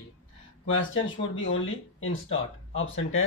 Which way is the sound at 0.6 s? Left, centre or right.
Left.